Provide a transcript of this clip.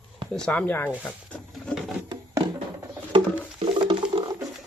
คือสามอย่างครับ